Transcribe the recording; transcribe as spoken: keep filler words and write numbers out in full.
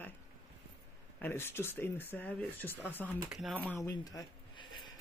And it's just in this area, it's just as I'm looking out my window.